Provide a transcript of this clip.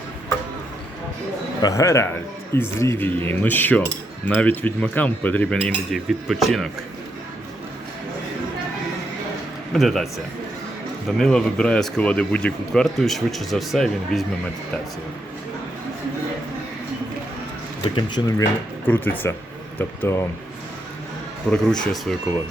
Геральт із Рівії. Ну що, навіть відьмакам потрібен іноді відпочинок. Медитація. Данило вибирає з колоди будь-яку карту і швидше за все він візьме медитацію. Таким чином він крутиться, тобто прокручує свою колоду.